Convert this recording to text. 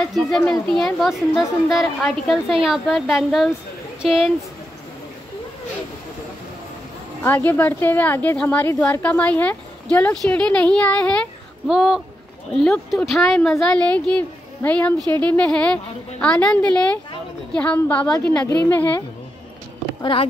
चीज़ें मिलती हैं, बहुत सुंदर सुंदर आर्टिकल्स हैं यहाँ पर, बैंगल्स, चेन्स। आगे बढ़ते हुए आगे हमारी द्वारका माई है। जो लोग शिरडी नहीं आए हैं वो लुत्फ़ उठाएं, मज़ा लें कि भाई हम शिरडी में हैं, आनंद लें कि हम बाबा की नगरी में हैं। और आगे।